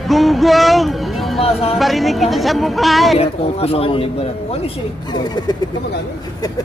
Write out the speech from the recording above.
Gunggong! Barinig kita sa mukha eh! Kaya to tulungan ni Barat. Walis eh. Kamagano?